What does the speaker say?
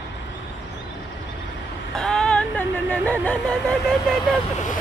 Ah, no, no, no, no, no, no, no, no, no.